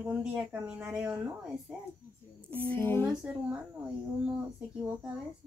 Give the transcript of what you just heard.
Algún día caminaré o no, es él. Y uno es ser humano y uno se equivoca a veces.